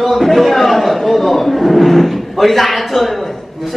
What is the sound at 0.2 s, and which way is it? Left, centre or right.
Speech, centre.